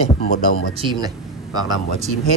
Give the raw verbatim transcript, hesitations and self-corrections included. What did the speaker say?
Một đầu mỏ chim này, hoặc là mỏ chim hết.